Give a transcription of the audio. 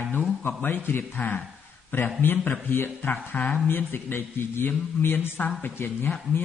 នោះគប្បីជ្រាបថា ព្រះមានព្រះភិក្ខត្រាស់ថាមានសេចក្តីព្យាយាម មានសម្បជញ្ញៈ។